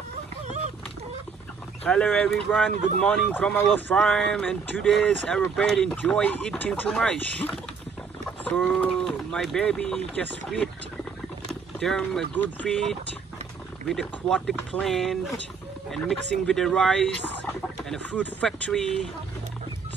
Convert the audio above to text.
Hello everyone, good morning from our farm, and today's our bird enjoy eating too much. So my baby just feed them a good feed with aquatic plant and mixing with the rice and a food factory.